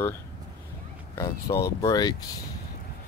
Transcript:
Got to install the brakes.